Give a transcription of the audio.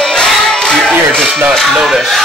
Your ear does not notice.